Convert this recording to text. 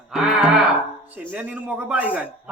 చెల్లె నేను మొగబాయి గాని.